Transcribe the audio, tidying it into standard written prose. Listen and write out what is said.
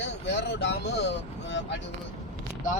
വേറൊരു ഡാം.